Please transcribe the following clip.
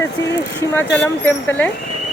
এসেছি সীমাচলম টেম্পলে।